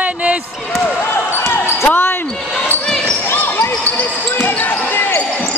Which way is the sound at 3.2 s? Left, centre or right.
Left.